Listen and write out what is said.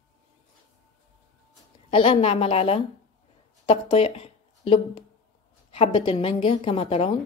الآن نعمل على تقطيع لب حبة المانجا كما ترون.